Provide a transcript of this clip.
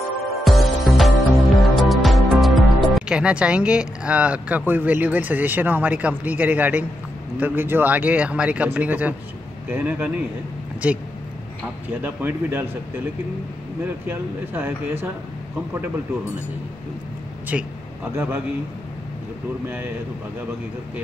कहना चाहेंगे आपका कोई वैल्यूएबल सजेशन हो हमारी कंपनी के रिगार्डिंग, तो कि जो आगे हमारी कंपनी को जो कहने का नहीं है जी, आप ज़्यादा पॉइंट भी डाल सकते हैं, लेकिन मेरा ख्याल ऐसा है कि ऐसा कंफर्टेबल टूर होना चाहिए जी। भागा भागी अगर टूर में आए हैं तो भागा भागी करके।